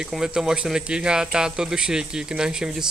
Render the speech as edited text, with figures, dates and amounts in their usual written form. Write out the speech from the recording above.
E como eu tô mostrando aqui, já tá todo cheio aqui, que nós enchemos de